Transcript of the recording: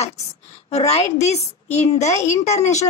Write this in the international.